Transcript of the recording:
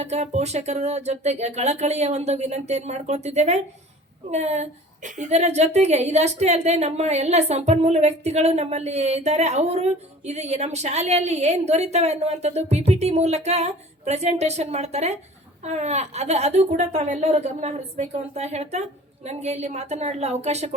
ಪೋಷಕರ ಜೊತೆಗೆ ಕಳಕಳಿಯ ಒಂದು ವಿನಂತಿಯನ್ನು ಮಾಡ್ಕೊಳ್ತಿದ್ದೇವೆ. ಇದರ ಜೊತೆಗೆ ಇದಷ್ಟೇ ಅಲ್ಲದೆ ನಮ್ಮ ಎಲ್ಲ ಸಂಪನ್ಮೂಲ ವ್ಯಕ್ತಿಗಳು ನಮ್ಮಲ್ಲಿ ಇದ್ದಾರೆ. ಅವರು ಇದು ನಮ್ಮ ಶಾಲೆಯಲ್ಲಿ ಏನು ದೊರೀತವೆ ಅನ್ನುವಂಥದ್ದು PPT ಮೂಲಕ ಪ್ರೆಸೆಂಟೇಷನ್ ಮಾಡ್ತಾರೆ. ಅದು ಕೂಡ ತಾವೆಲ್ಲರೂ ಗಮನ ಹರಿಸ್ಬೇಕು ಅಂತ ಹೇಳ್ತಾ, ನನಗೆ ಇಲ್ಲಿ ಮಾತನಾಡಲು ಅವಕಾಶ.